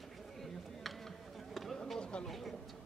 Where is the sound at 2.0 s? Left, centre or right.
Left.